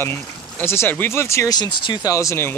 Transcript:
As I said, we've lived here since 2001.